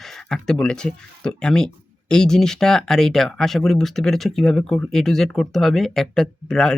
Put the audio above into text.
আঁকতে বলেছে। তো আমি এই জিনিসটা আর এইটা আশা করি বুঝতে পেরেছো কীভাবে A to Z করতে হবে। একটা।